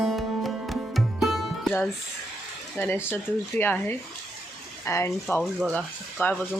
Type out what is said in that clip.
आज गणेश चतुर्थी आहे अँड पाऊस बघा सकाळपासून.